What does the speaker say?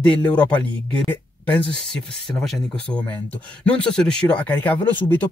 dell'Europa League, che penso si stiano facendo in questo momento. Non so se riuscirò a caricarvelo subito.